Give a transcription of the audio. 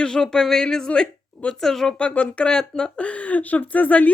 жопи вилізли, бо це жопа конкретно, щоб це залізло.